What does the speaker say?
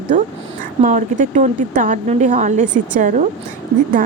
మా వాడికైతే 23rd నుండి holidays ఇచ్చారు. ఇది.